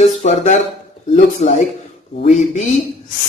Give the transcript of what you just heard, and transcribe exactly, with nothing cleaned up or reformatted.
Further looks like V B.